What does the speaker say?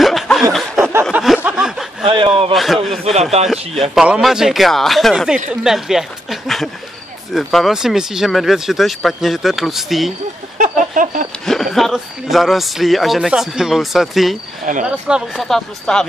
A jo, vlastně už zase natáčí. Jako. Paloma říká. What is it, medvěd? Pavel si myslí, že medvěd, že to je špatně, že to je tlustý, Zarostlý. Zarostlý a že nechce vousatý. Ano. Zarostlá, vousatá, tlustá.